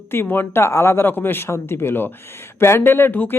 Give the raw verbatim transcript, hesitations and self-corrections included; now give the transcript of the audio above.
মনটা আলাদা রকমের শান্তি পেল। প্যান্ডেলে ঢুকে।